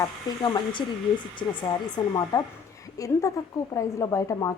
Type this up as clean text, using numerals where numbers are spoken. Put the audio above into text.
హ్యాపీగా మంచి రివ్యూస్ ఇచ్చిన శారీస్ అనమాట. ఎంత తక్కువ ప్రైస్లో బయట.